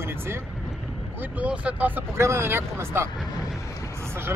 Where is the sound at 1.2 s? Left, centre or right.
Centre.